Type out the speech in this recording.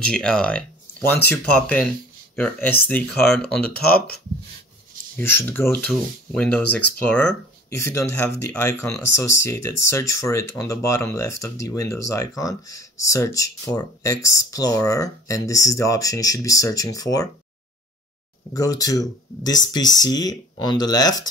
Ally. Once you pop in your SD card on the top, you should go to Windows Explorer. If you don't have the icon associated, search for it on the bottom left of the Windows icon. Search for Explorer, and this is the option you should be searching for. Go to this PC on the left.